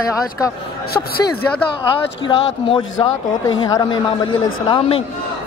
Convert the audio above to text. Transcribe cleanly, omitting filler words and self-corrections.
है आज का सबसे ज़्यादा आज की रात मोजिज़ात होते हैं हरम इमाम अली अलैहिस्सलाम में।